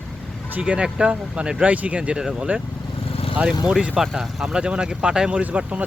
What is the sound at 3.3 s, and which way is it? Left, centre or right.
Speech, right.